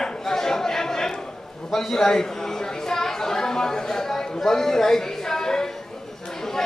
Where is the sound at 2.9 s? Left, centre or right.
Centre.